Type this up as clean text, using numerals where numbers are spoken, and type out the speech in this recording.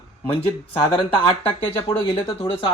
म्हणजे साधारणतः 8 टक्क्याच्या पुढे गेलं तर थोडंसं.